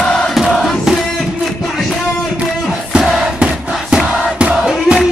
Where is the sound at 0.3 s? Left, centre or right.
Centre.